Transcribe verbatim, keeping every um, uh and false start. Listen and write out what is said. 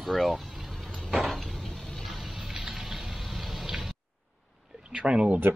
Grill. Trying a little different.